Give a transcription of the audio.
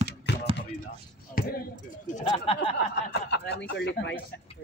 Maraming curly fries.